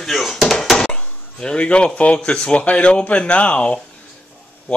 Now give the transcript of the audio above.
There we go, folks. It's wide open now.